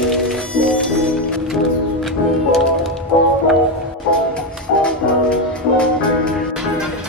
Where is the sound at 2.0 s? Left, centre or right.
Centre.